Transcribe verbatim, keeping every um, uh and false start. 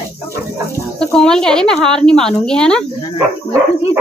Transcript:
तो कोमल कह रही मैं हार नहीं मानूंगी, है ना।